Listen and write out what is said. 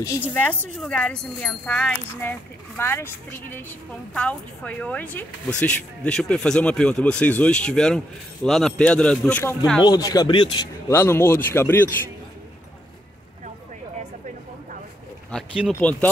Em diversos lugares ambientais, né? Várias trilhas de Pontal, que foi hoje. Vocês, deixa eu fazer uma pergunta. Vocês hoje estiveram lá na pedra do Morro dos Cabritos, lá no Morro dos Cabritos? Não, essa foi no Pontal. Aqui no Pontal.